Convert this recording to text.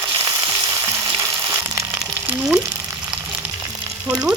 নুন, হলুদ।